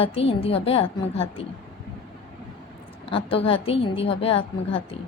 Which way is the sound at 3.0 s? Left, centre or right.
Centre.